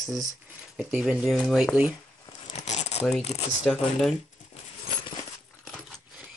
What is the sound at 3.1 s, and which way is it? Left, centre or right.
Speech, centre.